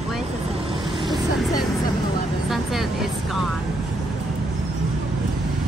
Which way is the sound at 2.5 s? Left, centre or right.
Centre.